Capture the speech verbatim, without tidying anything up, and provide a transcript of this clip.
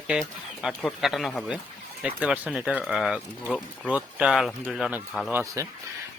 ঠোঁট কাটানো হবে। দেখতে পাচ্ছেন এটার গ্রোথটা আলহামদুলিল্লাহ অনেক ভালো আছে।